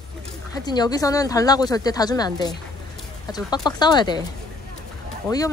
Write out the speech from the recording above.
하여튼 여기서는 달라고 절대 다 주면 안 돼. 아주 빡빡 싸워야 돼. 어이없.